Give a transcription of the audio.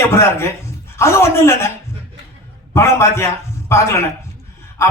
எப்படிதான் இருக்கு? அது ஒண்ணும் இல்லைண்ணே. படம் பாத்தியா? பார்க்கலண்ணே.